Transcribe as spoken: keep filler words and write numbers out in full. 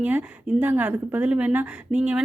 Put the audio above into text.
இந்தாங்க, அதுக்கு பதில் வேணா நீங்கள் வேணா.